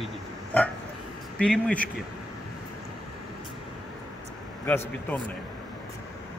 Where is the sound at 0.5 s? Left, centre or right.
Centre.